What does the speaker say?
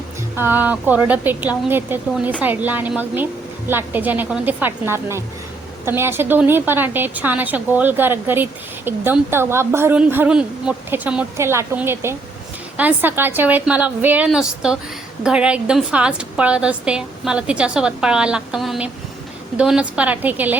कोरडं पीठ लावून घेते दोन्ही साईडला आणि मग मी लाटते, जेणेकरून ते फाटणार नाही. तर मी असे दोन्ही पराठे छान असे गोल गरगरीत एकदम तवा भरून भरून मोठेच्या मोठे लाटून घेते, कारण सकाळच्या वेळेत मला वेळ नसतो. घड्याळ एकदम फास्ट पळत असते, मला तिच्यासोबत पळवायला लागतं, म्हणून मी दोनच पराठे केले.